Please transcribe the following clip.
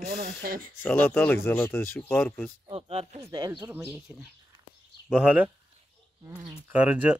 Salatalık salata şu karpuz. O karpuz da el durmuyor yine. Bak hele. Karınca.